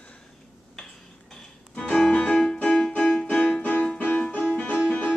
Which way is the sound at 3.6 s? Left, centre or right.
Left.